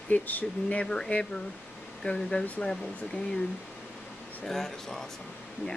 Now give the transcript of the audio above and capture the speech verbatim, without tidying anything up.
It should never, ever go to those levels again. So That is awesome. Yeah.